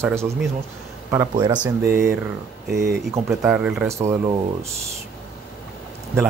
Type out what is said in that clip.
Esos mismos para poder ascender y completar el resto de las